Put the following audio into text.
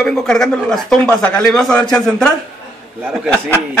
Vengo cargando las tumbas acá. ¿Le vas a dar chance de entrar? Claro que sí.